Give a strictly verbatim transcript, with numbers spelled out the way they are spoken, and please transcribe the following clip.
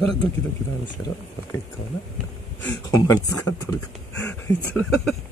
らドキドキの話やろ、結構な。ほんまに使っとるから。あいつら。